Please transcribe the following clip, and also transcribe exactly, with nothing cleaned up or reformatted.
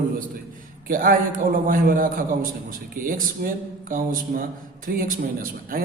વસ્તુ કે આ એક ઓલા વાહે વાળા આખા કૌંસને ગુણશે કે એક્સ સ્ક્વેર કૌંસમાં three x minus Y. અહીંયા.